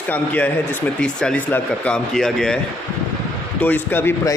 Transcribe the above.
काम किया है जिसमें 30-40 लाख का काम किया गया है, तो इसका भी प्राइस।